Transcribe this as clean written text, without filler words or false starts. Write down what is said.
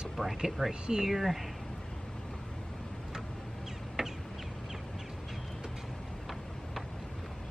Bracket right here.